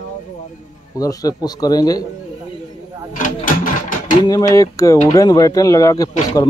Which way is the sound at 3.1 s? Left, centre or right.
Left.